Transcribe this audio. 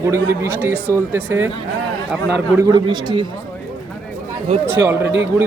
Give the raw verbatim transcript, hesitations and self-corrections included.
গুড়ি গুড়ি বৃষ্টি চলতেছে, আপনার গুড়ি গুড়ি বৃষ্টি হচ্ছে অলরেডি। গুড়ি।